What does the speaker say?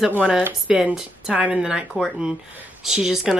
Want to spend time in the night court, and she's just gonna